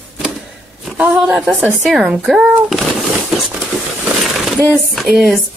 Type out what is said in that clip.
Oh, hold up. That's a serum, girl. This is